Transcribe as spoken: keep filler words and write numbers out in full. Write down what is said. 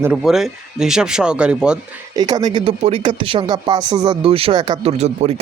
উপরে যে হিসাব সহকারী পদ, এখানে কিন্তু পরীক্ষার্থীর সংখ্যা পাঁচ হাজার দুইশো একাত্তর জন পরীক্ষা।